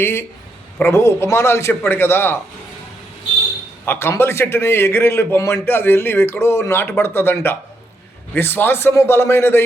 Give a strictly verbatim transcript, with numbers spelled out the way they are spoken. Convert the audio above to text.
ప్రభు ఉపమానాలు చెప్పాడు కదా. ఆ కంబలి చెట్టుని ఎగిరెళ్ళి పొమ్మంటే అది వెళ్ళి ఎక్కడో నాటబడుతుందంట. విశ్వాసము బలమైనదై.